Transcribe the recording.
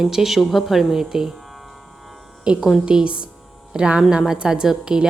शुभ फळ मिळते. 29. राम नामाचा जप केल्या.